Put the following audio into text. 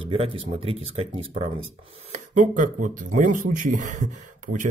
Разбирать и смотреть, искать неисправность. Ну, как вот в моем случае, получается.